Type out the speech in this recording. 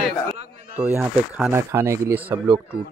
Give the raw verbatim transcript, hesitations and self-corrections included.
तो यहाँ पे खाना खाने के लिए सब लोग टूट।